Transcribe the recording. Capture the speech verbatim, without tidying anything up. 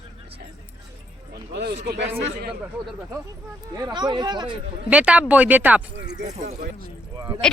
বেতাব বই, বেতাব।